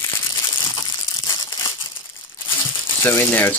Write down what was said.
So in there it's